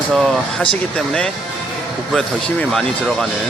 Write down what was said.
하시기 때문에 복부에 더 힘이 많이 들어가는.